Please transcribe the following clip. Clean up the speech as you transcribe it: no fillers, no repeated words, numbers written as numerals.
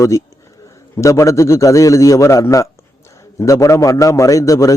ஜோதி. இந்த படத்துக்கு கதை எழுதியவர் அண்ணா. இந்த படம் அண்ணா மறைந்த பிறகு.